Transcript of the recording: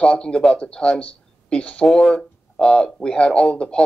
Talking about the times before we had all of the